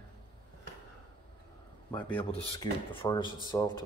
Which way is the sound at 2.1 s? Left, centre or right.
Centre.